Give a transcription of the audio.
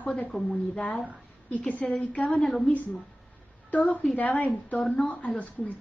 De comunidad y que se dedicaban a lo mismo. Todo giraba en torno a los cultivos.